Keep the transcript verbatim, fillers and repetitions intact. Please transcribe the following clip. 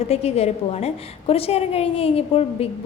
അകത്തേക്ക് കയറി പോവാണ്. കുറച്ച് നേരം കഴിഞ്ഞ് കഴിഞ്ഞപ്പോൾ ബിഗ്.